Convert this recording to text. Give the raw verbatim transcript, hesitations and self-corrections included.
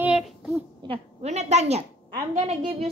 Come here. We're not done yet. I'm gonna give you.